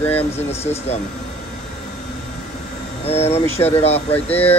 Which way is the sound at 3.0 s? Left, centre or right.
Left.